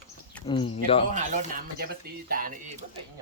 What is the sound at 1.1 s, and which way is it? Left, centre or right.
Speech, right.